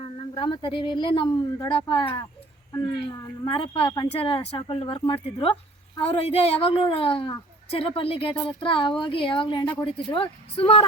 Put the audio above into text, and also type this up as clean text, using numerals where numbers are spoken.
ನಮ್ಮ ಗ್ರಾಮ ತರೀರಿಲ್ಲೇ ನಮ್ಮ ದೊಡ್ಡಪ್ಪ ಮಾರಪ್ಪ ಪಂಚರ ಶಾಪಲ್ಲಿ ವರ್ಕ್ ಮಾಡ್ತಿದ್ರು. ಅವರು ಇದೇ ಯಾವಾಗಲೂ ಚೆರ್ರಪಲ್ಲಿ ಗೇಟರ ಹತ್ರ ಹೋಗಿ ಯಾವಾಗಲೂ ಹೆಂಡ ಕುಡಿತಿದ್ರು ಸುಮಾರು.